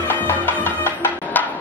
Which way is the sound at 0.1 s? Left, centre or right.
Left.